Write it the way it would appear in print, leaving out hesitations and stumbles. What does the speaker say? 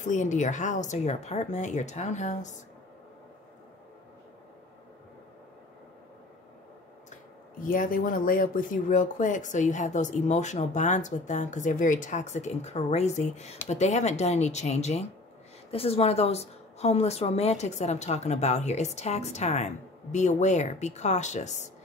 Flee into your house or your apartment, your townhouse. Yeah, they want to lay up with you real quick so you have those emotional bonds with them because they're very toxic and crazy, but they haven't done any changing. This is one of those homeless romantics that I'm talking about here. It's tax time. Be aware. Be cautious.